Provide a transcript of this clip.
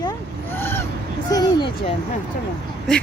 Sen ineceksin. Ha, tamam.